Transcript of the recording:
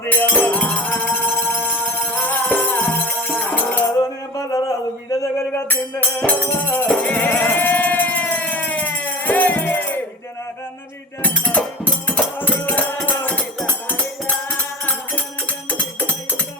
బల్లరాజు బిడ్డ దగ్గరికి వచ్చిండే. బిడ్డ నాకన్న బిడ్డ, బిడ్డ నాకన్న బిడ్డ.